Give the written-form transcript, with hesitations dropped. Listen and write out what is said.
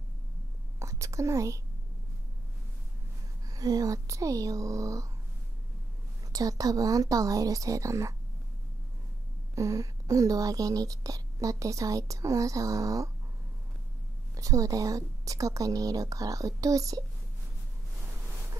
暑くない？え、暑いよ。じゃあ多分あんたがいるせいだな。うん、温度上げに来てる。だってさ、いつもさ、そうだよ、近くにいるから鬱陶しい。